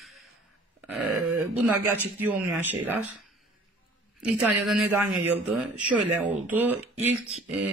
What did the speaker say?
Bunlar gerçekliği olmayan şeyler. İtalya'da neden yayıldı? Şöyle oldu. İlk